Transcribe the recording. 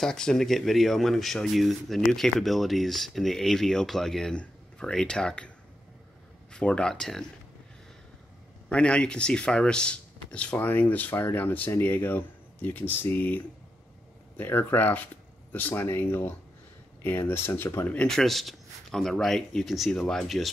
ATAK Syndicate video, I'm going to show you the new capabilities in the AVO plugin for ATAK 4.10. Right now you can see Fyrus is flying this fire down in San Diego. You can see the aircraft, the slant angle, and the sensor point of interest. On the right, you can see the live geospatial.